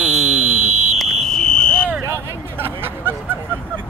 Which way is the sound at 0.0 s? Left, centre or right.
Centre.